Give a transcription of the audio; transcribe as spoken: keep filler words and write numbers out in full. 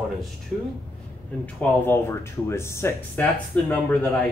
one is two, and twelve over two is six. That's the number that I